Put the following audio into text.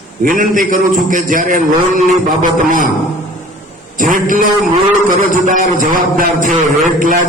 વિનંતી કરું છું કે જ્યારે લોનની બાબતમાં જેટલો મૂળ કરજદાર જવાબદાર છે એટલા.